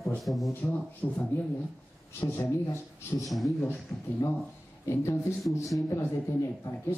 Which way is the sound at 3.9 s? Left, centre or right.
Left.